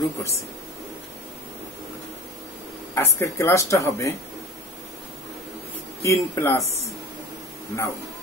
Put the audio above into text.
শুরু করছি। আজকের ক্লাসটা হবে in plus noun.